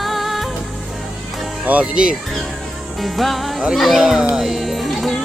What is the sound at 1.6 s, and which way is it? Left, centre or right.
Speech, right.